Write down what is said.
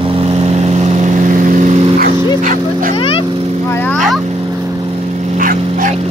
Juste à côté, voilà. Avec